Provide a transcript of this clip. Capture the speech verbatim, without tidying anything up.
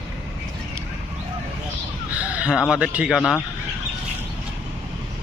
হ্যাঁ, আমাদের ঠিকানা।